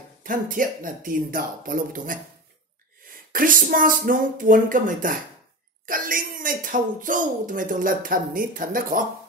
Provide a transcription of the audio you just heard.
than thiakna tindauh palou tuang e. Christmas nungc puanc kamei tei kalingmei thow cho twmei tuang lat than ni than da khou.